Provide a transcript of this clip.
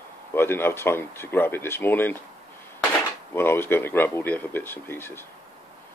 But I didn't have time to grab it this morning when I was going to grab all the other bits and pieces.